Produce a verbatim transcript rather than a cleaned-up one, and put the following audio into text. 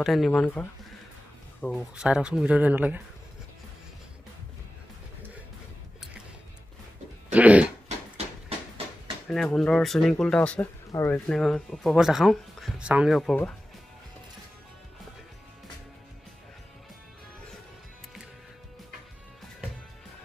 নিৰ্মাণ কৰা। আৰু চাই থাকচোন ভিডিঅ'টো এনেলৈকে। এনে সুন্দৰ চুইমিং পুল এটা আছে আৰু এইপিনে ওপৰৰ পৰা দেখাওঁ, চাওঁগৈ ওপৰৰ পৰা।